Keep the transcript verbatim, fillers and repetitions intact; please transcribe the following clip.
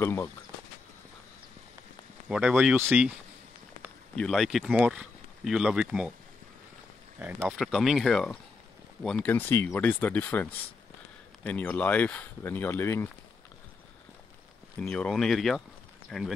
Gulmarg. Whatever you see, you like it more, you love it more. And after coming here, one can see what is the difference in your life when you are living in your own area and when